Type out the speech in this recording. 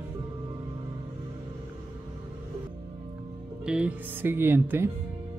Y siguiente.